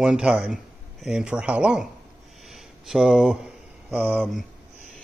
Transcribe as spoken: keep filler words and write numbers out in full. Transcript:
One time, and for how long? So, um,